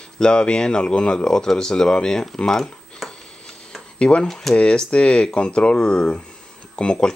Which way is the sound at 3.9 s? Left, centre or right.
Left.